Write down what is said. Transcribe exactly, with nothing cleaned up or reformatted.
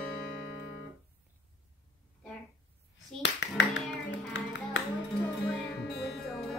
There. See? Mary had a little lamb, little.